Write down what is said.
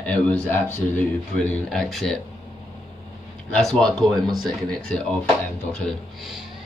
It was absolutely brilliant exit. That's why I call it my second exit of Dota.